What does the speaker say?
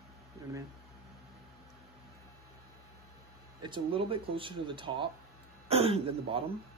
You know what I mean? It's a little bit closer to the top than the bottom.